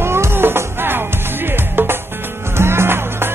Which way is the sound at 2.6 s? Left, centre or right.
Right.